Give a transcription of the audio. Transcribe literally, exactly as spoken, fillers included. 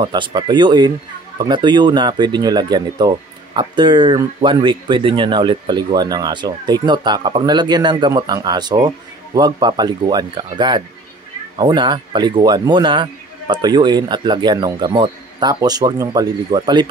Tapos patuyuin. Pag natuyo na, pwede nyo lagyan ito. After one week, pwede nyo na ulit paliguan ng aso. Take note ha, kapag nalagyan ng gamot ang aso, huwag papaliguan kaagad. Una, paliguan muna, patuyuin at lagyan ng gamot. Tapos huwag nyong paliliguan. Palip